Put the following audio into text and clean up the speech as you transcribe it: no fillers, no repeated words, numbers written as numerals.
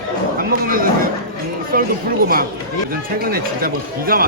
밥 먹으면서 썰도 풀고 막. 요즘 최근에 진짜 뭐 기가 막.